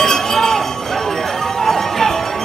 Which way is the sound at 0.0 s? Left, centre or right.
Centre.